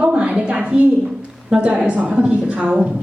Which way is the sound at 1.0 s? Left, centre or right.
Centre.